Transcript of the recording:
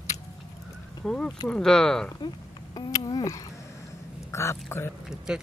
খুব সুন্দর। কাপ করে।